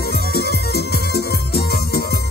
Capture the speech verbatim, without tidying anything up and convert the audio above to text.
(no speech)